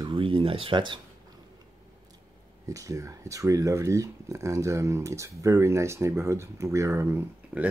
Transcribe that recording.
A really nice flat. It's really lovely, and it's a very nice neighborhood. We are less